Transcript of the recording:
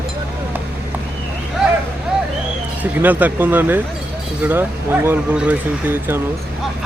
Signal తక్కువ ఉందండి ఇక్కడ. Ongole bull racing TV channel.